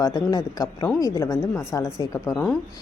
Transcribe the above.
வதங்கினதுக்கப்புறம் இதில் வந்து மசாலா சேர்க்க போகிறோம்.